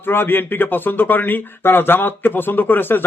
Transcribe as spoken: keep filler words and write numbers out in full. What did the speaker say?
বিএনপিকে পছন্দ করেনি, তারা জামাতকে পছন্দ করেছে।